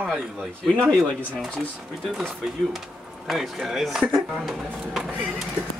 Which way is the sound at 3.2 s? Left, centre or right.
Centre.